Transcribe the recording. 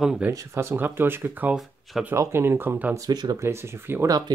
Welche Fassung habt ihr euch gekauft? Schreibt es mir auch gerne in den Kommentaren, Switch oder PlayStation 4, oder habt ihr